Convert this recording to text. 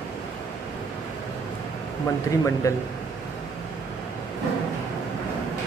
मंत्रिमंडल।